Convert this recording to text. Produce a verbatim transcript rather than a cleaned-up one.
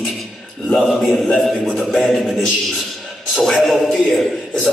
Loved me and left me with abandonment issues. So hello fear is a